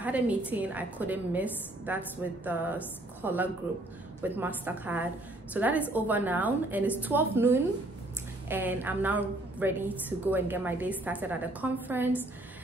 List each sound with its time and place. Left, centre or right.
0.0 s a woman's voice: centre